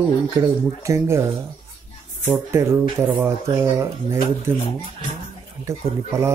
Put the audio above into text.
ఇక్కడ ముఖ్యంగా రొట్టెలు, తర్వాత నైవేద్యము అంటే కొన్ని ఫలాలు.